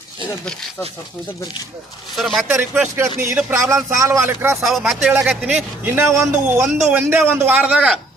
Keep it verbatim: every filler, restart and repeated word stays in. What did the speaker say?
Sir, ಮತ್ತೆ request ಕೇಳ್ತೀನಿ, ಇದು ಪ್ರಾಬ್ಲಮ್ ಸಾಲ್ವ್ ಆಗ್ಲಿಕ್ರ ಮತ್ತೆ ಹೇಳಕತ್ತೀನಿ, ಇನ್ನ ಒಂದು ಒಂದು ಒಂದೇ ಒಂದು ವಾರದಾಗ.